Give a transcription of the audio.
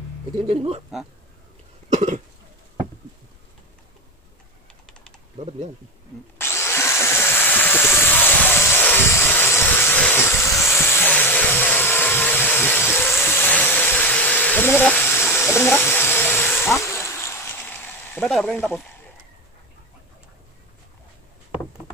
Eh, ganyan, ganyan mo. Ha? Babad mo yan. Pwede na ka? Pwede na ka? Ha? Sabay tayo, pag tapos.